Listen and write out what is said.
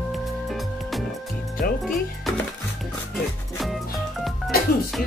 Okie dokie. Excuse